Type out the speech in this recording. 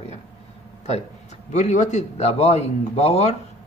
يعني. طيب، بيقول لي what is the buying power.